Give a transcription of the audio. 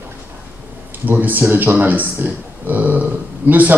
Voi che siete giornalisti. Noi siamo